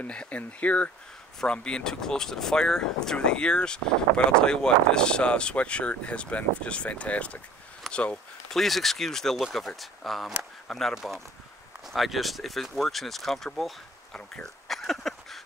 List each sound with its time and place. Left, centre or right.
0.0 s speech: left
8.5 s speech: centre
14.1 s speech: centre
14.7 s a sound: centre